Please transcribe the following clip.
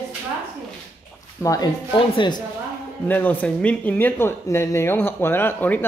Va, entonces, de los 6,500 le llegamos a cuadrar ahorita.